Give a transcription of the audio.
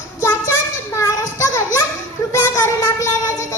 ज्याच्यातून महाराष्ट्र घडला. कृपया करून आपल्या राज्यात.